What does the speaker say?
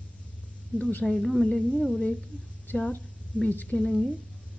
दो साइडों में लेंगे और एक 4 बीच के लेंगे।